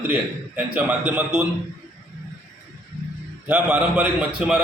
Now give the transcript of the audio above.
आहेत त्यांच्या माध्यमातून ह्या पारंपरिक मच्छीमार.